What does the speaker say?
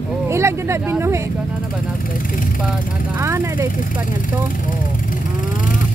Ilang gyud na binuhi. Kana na ba nasa pispan ana. Ah, na day pispan ngadto. Oo. Ah.